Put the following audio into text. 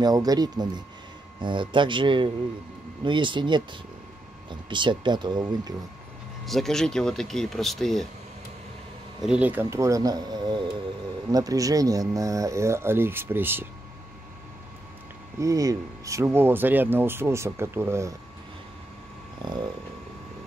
Алгоритмами. Также, ну, если нет там, 55-го вымпела, закажите вот такие простые реле контроля напряжения на Алиэкспрессе. И с любого зарядного устройства, которое